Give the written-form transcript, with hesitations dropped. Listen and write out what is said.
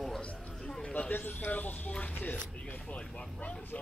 But this is credible scoring too. Are you gonna put like black rockets?